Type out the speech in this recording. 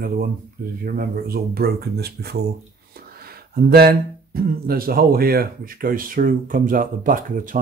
Another one, because if you remember, it was all broken this before. And then there's a hole here which goes through, comes out the back of the